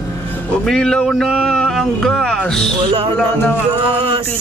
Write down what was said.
Umilaw na ang gas. Wala nang gas.